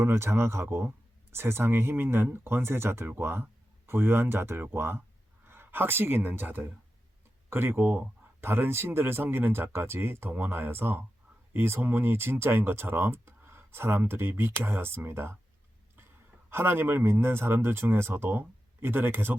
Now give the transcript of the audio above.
장악하고 세상에 힘 있는 권세자들과 부유한 자들과 학식 있는 자들, 그리고 다른 신들을 섬기는 자까지 동원하여서 이 소문이 진짜인 것처럼 사람들이 믿게 하였습니다. 하나님을 믿는 사람들 중에서도 이들의 계속